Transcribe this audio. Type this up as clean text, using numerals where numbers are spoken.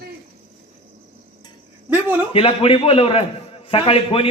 मी बोलू? तिला पुढे बोलव र, सकाळी फोन.